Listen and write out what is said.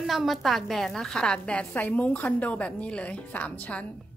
นำมาตากแดดนะคะ ตากแดดใส่มุ้งคอนโดแบบนี้เลย 3 ชั้น